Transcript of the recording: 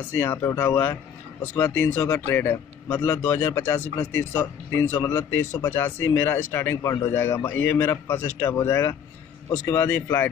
यहाँ पे उठा हुआ है। उसके बाद 300 का ट्रेड है, मतलब 2085 प्लस 300 मतलब 2385 मेरा स्टार्टिंग पॉइंट हो जाएगा। ये मेरा फर्स्ट स्टेप हो जाएगा। उसके बाद ये फ्लाइट।